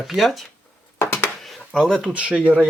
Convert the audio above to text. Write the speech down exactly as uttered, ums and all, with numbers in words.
п'ять. Але тут ще є.